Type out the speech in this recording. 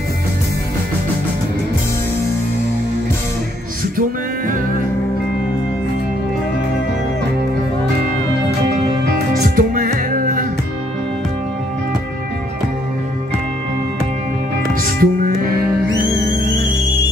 Sous ton aile, sous ton aile, sous ton aile.